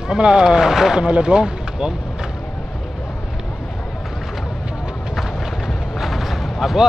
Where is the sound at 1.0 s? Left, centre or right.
Centre.